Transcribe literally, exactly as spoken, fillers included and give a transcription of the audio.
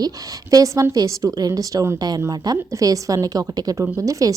Phase one, phase two రెండు ఉంటాయన్నమాట. Phase వన్కి ఒక టికెట్ ఉంటుంది, ఫేజ్.